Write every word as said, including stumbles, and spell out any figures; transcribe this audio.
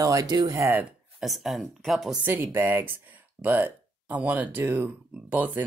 I do have a, a couple city bags, but I want to do both in.